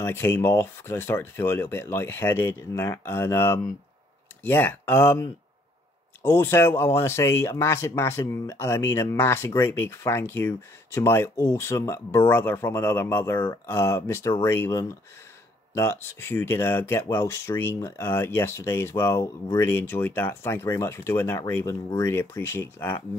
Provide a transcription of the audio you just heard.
And I came off because I started to feel a little bit lightheaded and that. And yeah. Also, I want to say a massive, massive, and I mean a massive, great big thank you to my awesome brother from another mother, Mr. Raven Nutz, who did a Get Well stream yesterday as well. Really enjoyed that. Thank you very much for doing that, Raven. Really appreciate that.